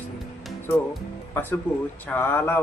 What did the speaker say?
So పసుపు చాలా.